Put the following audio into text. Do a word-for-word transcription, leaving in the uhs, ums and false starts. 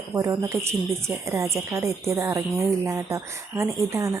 ഓരോന്നൊക്കെ ചിന്തിച്ച് രാജാക്കാട് എത്തിയത് അറിഞ്ഞേയില്ല കേട്ടോ. അങ്ങനെ ഇതാണ്.